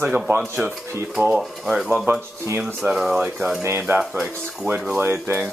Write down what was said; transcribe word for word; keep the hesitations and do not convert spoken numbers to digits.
Like a bunch of people, or a bunch of teams that are like uh, named after like squid related things.